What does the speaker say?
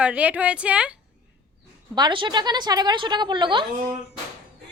Rate হয়েছে 1200 টাকা না 1250 টাকা পড়লো গো?